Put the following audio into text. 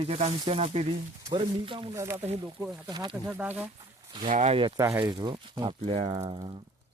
त्याच्यात आम्ही चना पेरी. बरं, मी का म्हणून राहिलो, आता हे लोक, आता हा कसा डाग आहे? ह्या याचा आहे तो आपल्या.